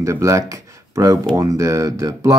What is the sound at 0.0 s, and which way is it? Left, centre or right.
Speech, right.